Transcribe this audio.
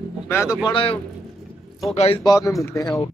मैं तो पढ़ा हूँ। तो गाइस बाद में मिलते हैं।